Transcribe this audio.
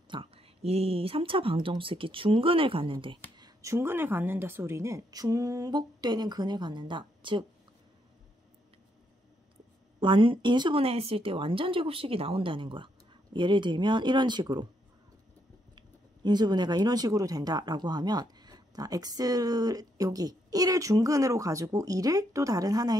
자, 이 3차 방정식이 중근을 갖는데, 중근을 갖는다 소리는 중복되는 근을 갖는다. 즉, 인수분해했을 때 완전 제곱식이 나온다는 거야. 예를 들면 이런 식으로 인수분해가 이런 식으로 된다라고 하면, 자, x 여기 1을 중근으로 가지고 2를 또 다른 하나의